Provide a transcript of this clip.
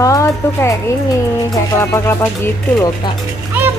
Oh, tuh kayak ini, kayak kelapa-kelapa gitu loh, Kak. Ayo.